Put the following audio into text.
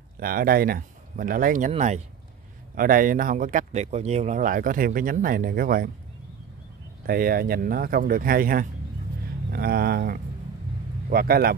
Là ở đây nè, mình đã lấy nhánh này, ở đây nó không có cách biệt bao nhiêu, nó lại có thêm cái nhánh này nè các bạn, thì nhìn nó không được hay ha. Hoặc là.